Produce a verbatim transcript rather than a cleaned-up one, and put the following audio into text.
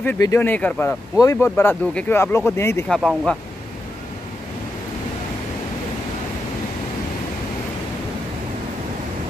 फिर वीडियो नहीं कर पा रहा, वो भी बहुत बड़ा दुख है क्योंकि आप लोग को नहीं दिखा पाऊंगा।